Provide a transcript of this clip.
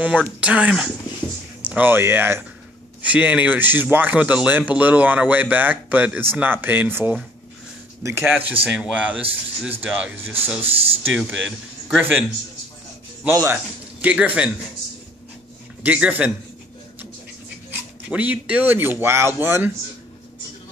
One more time. Oh yeah. She ain't even, she's walking with a limp a little on her way back, but it's not painful. The cat's just saying, wow, this dog is just so stupid. Griffin. Lola, get Griffin. Get Griffin. What are you doing, you wild one?